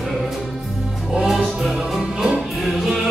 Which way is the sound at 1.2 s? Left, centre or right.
Centre.